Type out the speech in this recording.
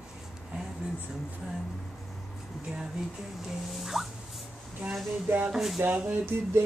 Having some fun. Gabi gay. Gabi dabba dabba today.